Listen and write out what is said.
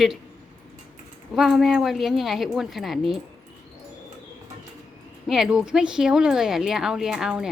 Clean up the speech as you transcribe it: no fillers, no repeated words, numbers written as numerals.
ว่าแม่ว่าเลี้ยงยังไงให้อ้วนขนาดนี้ เนี่ยดูไม่เคี้ยวเลยอ่ะเลียเอาเลียเอาเนี่ย